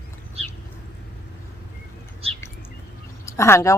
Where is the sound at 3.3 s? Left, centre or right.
Centre.